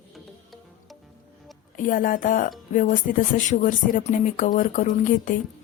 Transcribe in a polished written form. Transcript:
याला आता व्यवस्थित असं शुगर सिरपने मी कवर करून घेते.